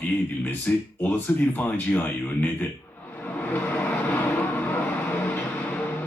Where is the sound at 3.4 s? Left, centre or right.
Left.